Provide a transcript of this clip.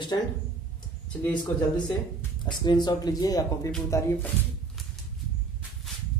चलिए इसको जल्दी से स्क्रीनशॉट लीजिए या कॉपी पर उतारिए।